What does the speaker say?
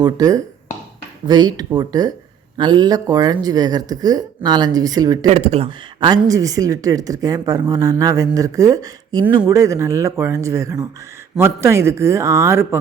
போட்டு வெயிட் போட்டு நல்லா குழஞ்சி வேகிறதுக்கு 4-5 விசில் விட்டு எடுத்துக்கலாம். 5 விசில் விட்டு எடுத்திருக்கேன். பாருங்க, நல்லா வெந்திருக்கு. இன்னும் கூட இது நல்லா குழஞ்சி வேகணும். மொத்தம் இதுக்கு 6 பங்கு.